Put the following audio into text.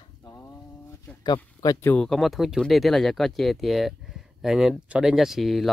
Koj cug koj muab thoob cug dej thiab los yog koj cia tias tso dej ncaj sis los?